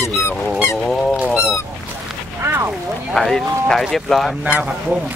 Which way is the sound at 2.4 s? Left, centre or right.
Right.